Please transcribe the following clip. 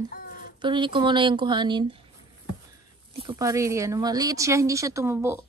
Pero hindi ko muna yung kuhanin. Hindi ko pa really ano. Maliit siya, hindi siya tumubo.